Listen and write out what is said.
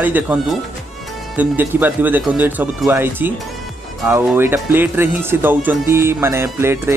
ଦେଖନ୍ତୁ, ଦେଖିପାରୁଥିବେ, ଦେଖନ୍ତୁ ଏଠି ସବୁ ଥୁଆ ହେଇଛି। ଆଉ ଏଇଟା ପ୍ଲେଟ୍ରେ ହିଁ ସେ ଦଉଛନ୍ତି, ମାନେ ପ୍ଲେଟ୍ରେ।